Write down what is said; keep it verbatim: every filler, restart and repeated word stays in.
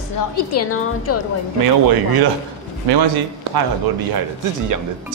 时候，一点呢就有鮪鱼，没有鮪鱼了，没关系，它有很多厉害的，自己养的。